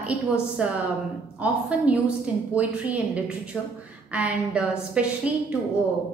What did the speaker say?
It was often used in poetry and literature, and especially to